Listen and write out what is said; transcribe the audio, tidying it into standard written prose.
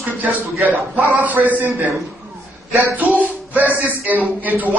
Scriptures together, paraphrasing them, the two verses into